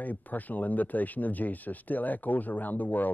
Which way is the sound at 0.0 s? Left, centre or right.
Left.